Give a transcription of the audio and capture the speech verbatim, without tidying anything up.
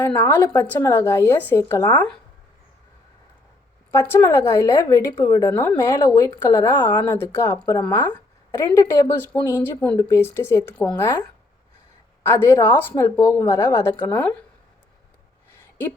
நாலு பச்சை மிளகாயை சேர்க்கலாம். பச்சை மிளகாயில் வெடிப்பு விடணும். மேலே ஒயிட் கலராக ஆனதுக்கு அப்புறமா ரெண்டு டேபிள் ஸ்பூன் இஞ்சி பூண்டு பேஸ்ட்டு சேர்த்துக்கோங்க. அது ரா ஸ்மெல் போகும் வர வதக்கணும்.